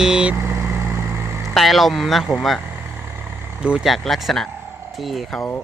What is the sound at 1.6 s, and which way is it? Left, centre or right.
Speech, centre.